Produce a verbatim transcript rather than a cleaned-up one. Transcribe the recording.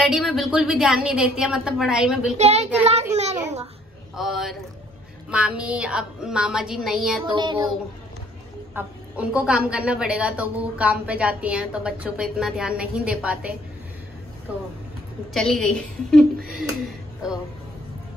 Study में बिल्कुल भी ध्यान नहीं देती है, मतलब पढ़ाई में बिल्कुल भी ध्यान नहीं देती है। और मामी, अब मामा जी नहीं है तो वो अब उनको काम करना पड़ेगा, तो वो काम पे जाती हैं, तो बच्चों पे इतना ध्यान नहीं दे पाते, तो चली गई। तो।